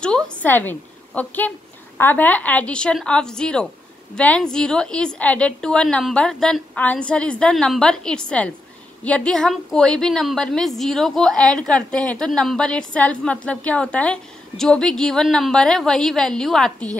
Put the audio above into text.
To 7। Okay, अब है addition of zero. When zero is added to a number the answer is the number itself. यदि हम कोई भी नंबर में ज़ीरो को ऐड करते हैं तो नंबर इटसेल्फ मतलब क्या होता है, जो भी गिवन नंबर है वही वैल्यू आती है।